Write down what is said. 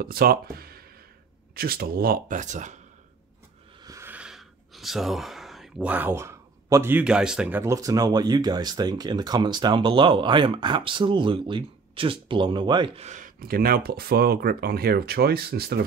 At the top, just a lot better. So, wow. What do you guys think? I'd love to know what you guys think in the comments down below. I am absolutely just blown away. You can now put a foil grip on here of choice instead of